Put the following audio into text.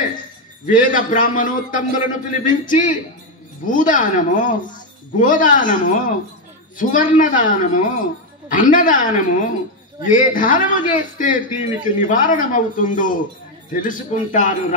వేద బ్రాహ్మణోత్తములను పిలిపించి భూదానము, గోదానము, సువర్ణదానము, అన్నదానము ఏ దానము చేస్తే దీనికి నివారణమవుతుందో తెలుసుకుంటారు.